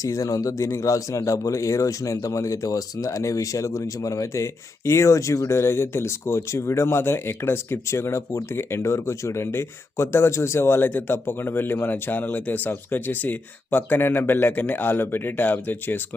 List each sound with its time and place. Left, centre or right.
0.0 s speech: left